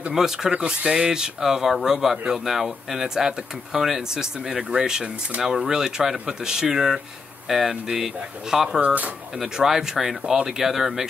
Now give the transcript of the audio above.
The most critical stage of our robot build now, and it's at the component and system integration. So now we're really trying to put the shooter and the hopper and the drivetrain all together and make